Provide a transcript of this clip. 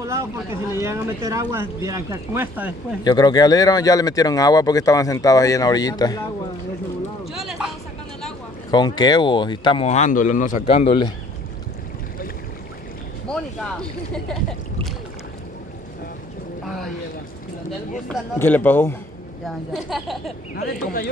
Porque si le llegan a meter agua, vieran que cuesta después. Yo creo que ya le metieron agua porque estaban sentados ahí en la orillita. El agua de ese volado. Yo le estaba sacando el agua. ¿Con qué vos? Y está mojándolo, no sacándole. Mónica. Ay, ¿Qué le pasó? Ya, ya.